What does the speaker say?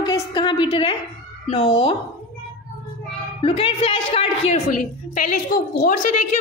कहाँ पीटर है? No. Look at flash card carefully. पहले इसको गौर से देखिए।